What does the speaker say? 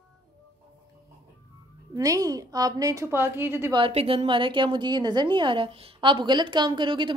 नहीं, आपने छुपा के जो दीवार पे गंद मारा, क्या मुझे ये नज़र नहीं आ रहा? आप गलत काम करोगे तो।